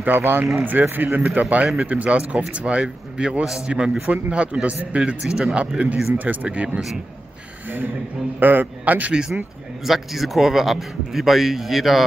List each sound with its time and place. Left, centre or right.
0.0 s a man's voice: right; by 5.7 s centre
6.1 s speech: right
8.4 s a man's voice: right
9.1 s speech: centre
9.8 s speech: centre